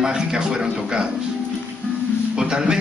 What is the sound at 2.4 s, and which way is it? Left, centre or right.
Speech, centre.